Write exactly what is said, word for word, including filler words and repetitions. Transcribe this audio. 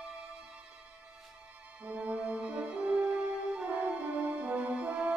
(no speech)